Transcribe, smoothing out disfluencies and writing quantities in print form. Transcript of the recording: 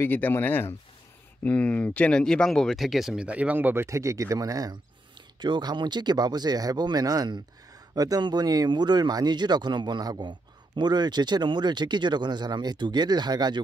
이기 때문에 저는 이 방법을 택했습니다. 이 방법을 택했기 때문에 쭉 한번 지켜봐 보세요. 해보면은 어떤 분이 물을 많이 주라 그러는 분하고 물을 저처럼 물을 적게 주라 그러는 사람이 두 개를 해가지고.